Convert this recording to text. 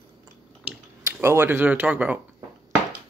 Well, what is there to talk about?